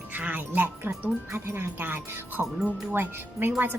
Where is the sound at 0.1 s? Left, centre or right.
Right.